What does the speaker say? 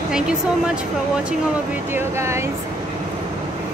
Thank you so much for watching our video, guys.